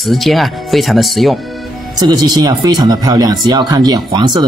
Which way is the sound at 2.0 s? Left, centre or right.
Centre.